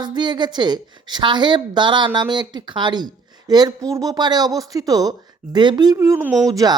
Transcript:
দিয়ে গেছে সাহেব দ্বারা নামে একটি খাঁড়ি। এর পূর্ব পারে অবস্থিত দেবীপুর মৌজা।